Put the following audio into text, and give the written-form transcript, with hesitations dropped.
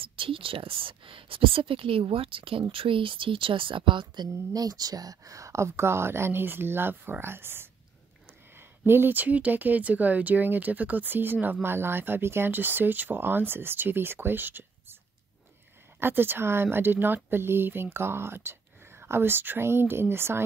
teach us? Specifically, what can trees teach us about the nature of God and His love for us? Nearly 2 decades ago, during a difficult season of my life, I began to search for answers to these questions. At the time, I did not believe in God. I was trained in the